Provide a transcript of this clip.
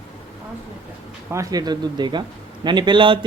5 litre. 5 litre દૂધ દે કા? નાની પહેલાં હતી.